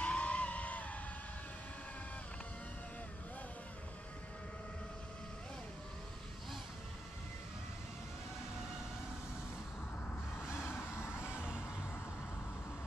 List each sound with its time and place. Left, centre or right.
0.0 s a sound: left
10.6 s vehicle: left
11.3 s music: right